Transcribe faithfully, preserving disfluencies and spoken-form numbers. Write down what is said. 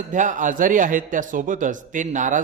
सध्या आजारी आहेत, त्यासोबतच ते नाराज.